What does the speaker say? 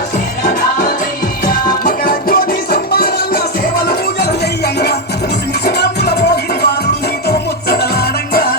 మకర జ్యోతి సంబారాల సేవలు పూజలు చెయ్యంగా, ముసి ముసి నవ్వుల మోహిని బాలుడు నీతో ముచ్చటలాడంగా.